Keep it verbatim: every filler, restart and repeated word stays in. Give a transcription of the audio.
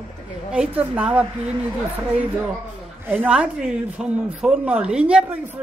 E tornava pieni di freddo. E noi fommo un forno a legna perché.